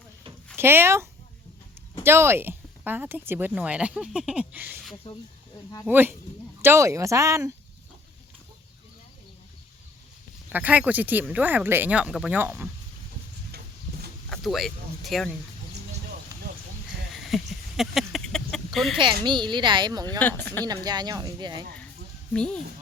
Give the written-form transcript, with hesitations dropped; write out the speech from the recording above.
แควโจ้ยป้าที่สิเบิดหน่วยได้ อุ้ยโจ้ยมาซ่าน ผักไข่กูสิถิ่มด้วยให้บักเหละย่อมกับบ่ย่อม เอาตัวยเที่ยวนี่ คนแข่งมีอีหลีใดหมองย่อมีน้ำยาย่ออีหลีใด มี